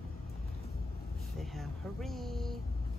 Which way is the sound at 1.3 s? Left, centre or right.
Centre.